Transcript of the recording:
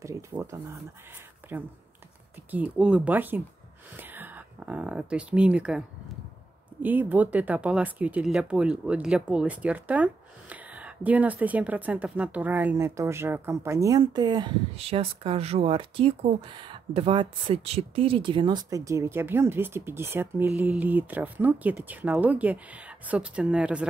Вот она. Прям такие улыбахи. То есть мимика. И вот это ополаскиватель для полости рта. 97% натуральные тоже компоненты. Сейчас скажу артикул 24,99. Объем 250 миллилитров. Ну, кетотехнология, собственная разработка.